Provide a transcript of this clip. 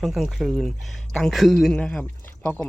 ช่วงกลางคืนนะครับพอกบ